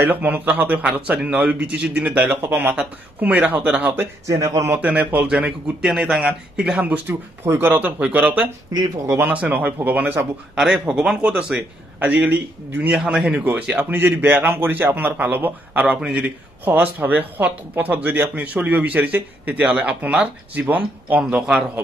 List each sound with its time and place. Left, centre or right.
0.0 s speech: right
2.4 s a man's voice: right
4.3 s speech: right
4.7 s speech: right
7.5 s speech: right
10.9 s speech: centre
12.9 s speech: centre
13.9 s a man's voice: right
15.8 s speech: right